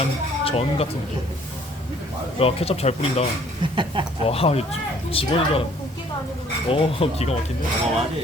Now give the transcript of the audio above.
전 같은 느낌. 야, 케첩 잘 뿌린다. 와, 이거 직원인 줄 알았네. 어, 기가 막힌데? 어마어마하지?